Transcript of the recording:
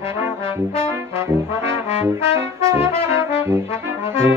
(no speech)